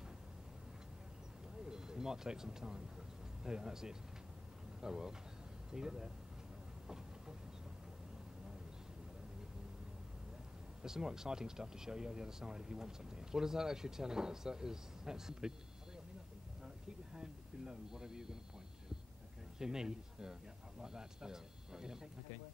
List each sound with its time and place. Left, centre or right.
1.6 s speech: centre
10.8 s speech: centre
16.6 s a sound: centre
19.6 s speech: centre